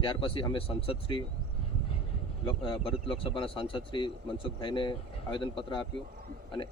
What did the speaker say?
ત્યાર પછી અમે સંસદ શ્રી ભરૂચ લોકસભાના સાંસદ શ્રી મનસુખભાઈને આવેદનપત્ર આપ્યું અને.